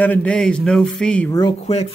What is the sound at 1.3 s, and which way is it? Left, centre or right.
Speech, left.